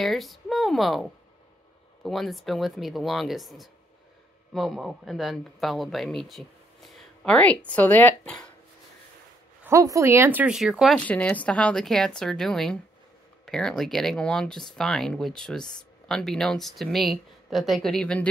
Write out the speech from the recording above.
There's Momo, the one that's been with me the longest. Momo, and then followed by Meechee. All right, so that hopefully answers your question as to how the cats are doing. Apparently getting along just fine, which was unbeknownst to me that they could even do.